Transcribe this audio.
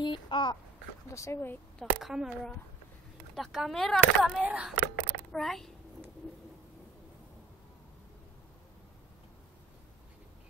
The Segway, the camera, right?